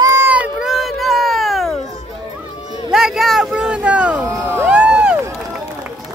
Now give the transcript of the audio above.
Ei, Bruno! Legal, Bruno!